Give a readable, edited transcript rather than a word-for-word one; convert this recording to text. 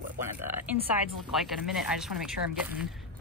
What one of the insides look like in a minute. I just want to make sure I'm getting